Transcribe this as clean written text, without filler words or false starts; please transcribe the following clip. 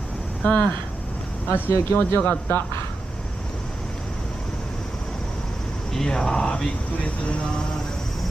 はあ、足湯気持ちよかった。いやー、びっくりするなー。